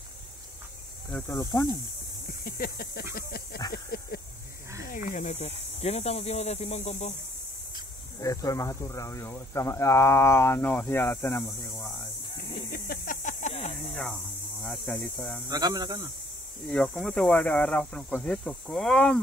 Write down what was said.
Pero te lo ponen. ¿Quién está más viejo de Simón con vos? Estoy más aturrado yo. Ah, no, sí, ya la tenemos igual. Ya, no, Chelito ya no. Sácame la cana. Y yo, ¿cómo te voy a agarrar otro tronconcito? ¿Cómo?